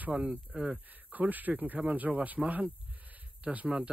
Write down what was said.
Von Grundstücken kann man sowas machen, dass man